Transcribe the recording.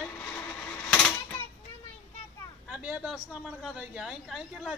આ બે 10ના મણકા થઈ ગયા. અહીં કેટલા?